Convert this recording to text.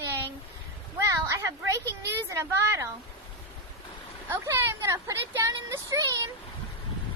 Well, I have breaking news in a bottle. Okay, I'm gonna put it down in the stream.